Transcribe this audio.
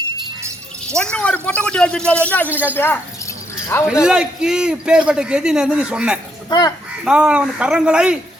ஒண்ணு ஒரு பொட்டை குட்டி வச்சிருந்தா என்ன ஆச்சுன்னு கேட்டியா? பிள்ளைக்கு இப்பேற்பட்ட கெதி நேர்ந்து நீ சொன்ன. நான் அவன் கரங்களை.